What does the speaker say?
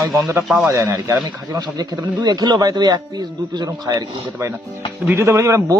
ওই গন্ধটা পাওয়া যায় না আর কি। আর আমি খাসি মাংস সবচেয়ে খেতে পারি, 2-1 কিলো বাড়িতে ওই 1 পিস 2 পিস এরকম খাই আর কি, খেতে পারি না। তো ভিডিওতে বলেছি।